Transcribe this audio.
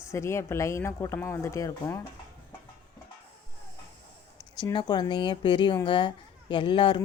சரியா? இப்போ லைனாக கூட்டமாக வந்துகிட்டே இருக்கும். சின்ன குழந்தைங்க, பெரியவங்க எல்லாருமே.